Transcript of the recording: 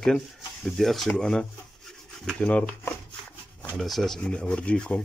لكن بدي اغسله أنا بتنر على أساس اني اورجيكم.